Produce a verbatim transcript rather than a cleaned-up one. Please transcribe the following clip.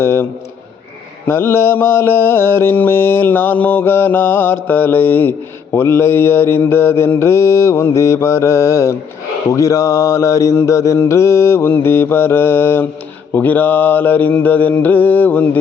நல்ல மலரின் மேல் நான் முகனார் தலை ஒல்லை அறிந்ததென்று உந்தி பர உகிரால் அறிந்ததென்று உந்தி பர உகிரால் அறிந்ததென்று உந்தி.